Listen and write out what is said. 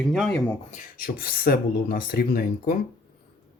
Рівняємо, щоб все було у нас рівненько.